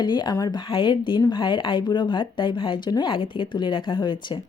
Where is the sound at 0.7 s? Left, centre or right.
Left.